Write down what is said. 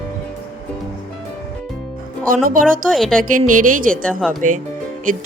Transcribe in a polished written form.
অনবরত এটাকে নেড়েই যেতে হবে।